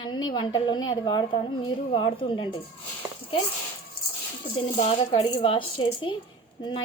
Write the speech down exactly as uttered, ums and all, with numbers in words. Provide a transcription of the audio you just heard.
అన్ని వంటల్లోనే అది వాడతాను, మీరు వాడుతూ ఉండండి. ఓకే, ఇప్పుడు దీన్ని బాగా కడిగి వాష్ చేసి.